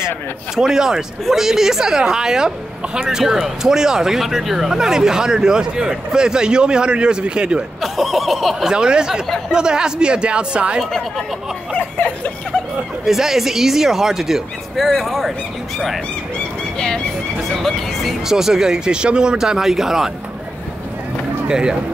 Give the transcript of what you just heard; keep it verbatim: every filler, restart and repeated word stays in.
twenty dollars. What do you mean it's not that high up? A hundred euros. Twenty dollars. A hundred euros. I'm not even a hundred euros. Dude. If, if you owe me a hundred euros if you can't do it. Is that what it is? No, there has to be a downside. Is that is it easy or hard to do? It's very hard. If you try it. Yes. Does it look easy? So so okay, show me one more time how you got on. Okay, yeah.